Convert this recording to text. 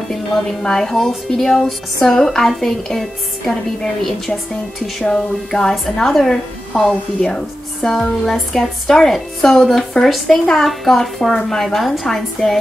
Been loving my hauls videos, so I think it's gonna be very interesting to show you guys another haul video. So let's get started. So the first thing that I've got for my Valentine's Day.